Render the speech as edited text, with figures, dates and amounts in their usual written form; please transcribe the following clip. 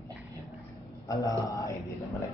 Ala, hindi naman.